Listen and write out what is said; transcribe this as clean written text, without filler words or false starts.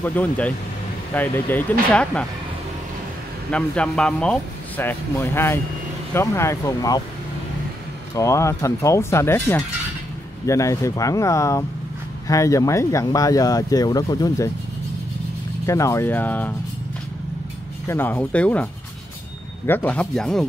Cô chú anh chị. Đây địa chỉ chính xác nè, 531/12 khóm 2 phường 1 của thành phố Sa Đéc nha. Giờ này thì khoảng 2 giờ mấy, gần 3 giờ chiều đó cô chú anh chị. Cái nồi hủ tiếu nè, rất là hấp dẫn luôn.